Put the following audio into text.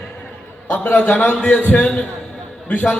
আপনারা জানান দিয়েছেন বিশাল।